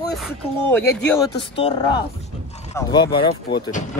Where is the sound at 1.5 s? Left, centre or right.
Centre.